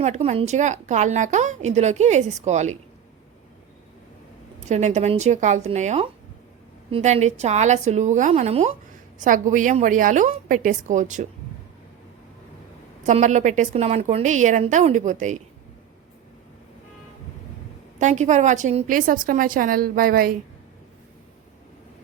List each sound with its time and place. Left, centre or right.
0.0 s a woman's voice: right
4.6 s a woman's voice: right
13.0 s a woman's voice: right
18.0 s a woman's voice: right